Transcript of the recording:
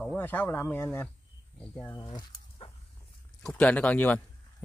Cũ nó 65 nha anh em. Khúc trên nó bao nhiêu anh?